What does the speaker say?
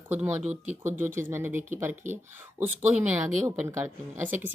खुद मौजूद थी, खुद जो चीज़ मैंने देखी परखी है उसको ही मैं आगे ओपन करती हूँ। ऐसे किसी।